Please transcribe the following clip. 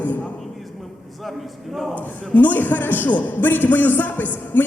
А ми візьмемо запись, і я вам все. Ну и хорошо, берите мою запись.